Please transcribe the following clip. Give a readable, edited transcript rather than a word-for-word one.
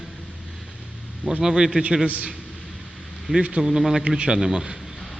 Можна вийти через ліфт, але у мене ключа нема.